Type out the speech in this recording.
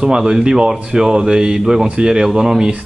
Consumato il divorzio dei due consiglieri autonomisti.